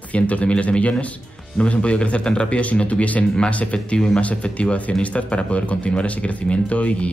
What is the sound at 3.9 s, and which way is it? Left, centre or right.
Speech, left.